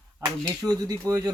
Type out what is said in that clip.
আরও বেশিও যদি প্রয়োজন।